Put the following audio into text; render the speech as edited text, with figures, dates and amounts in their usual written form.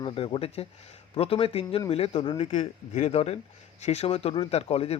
ঘটেছে। প্রথমে তিনজন মিলে তরুণীকে ঘিরে ধরেন। সেই সময় তরুণী তার কলেজের।